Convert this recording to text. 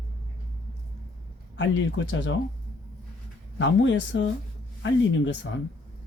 알릴 고자죠. 나무에서 알리는 것은